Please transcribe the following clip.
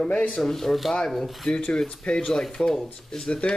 Omasum, or Bible, due to its page-like folds, is the